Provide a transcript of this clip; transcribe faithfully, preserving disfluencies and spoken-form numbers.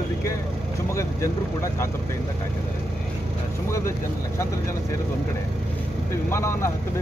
ಅದಕ್ಕೆ ಶಿವಮೊಗ್ಗದ ಜನರು ಕೂಡ ಕಾತುರತೆಯಿಂದ ಕಾಯ್ತಿದ್ದಾರೆ. ಶಿವಮೊಗ್ಗದ ಜನ ಲಕ್ಷಾಂತರ ಜನ ಸೇರೋದು ಒಂದು ಕಡೆ, ಮತ್ತು ವಿಮಾನವನ್ನು ಹತ್ತಬೇಕು.